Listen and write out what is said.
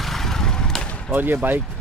और ये बाइक।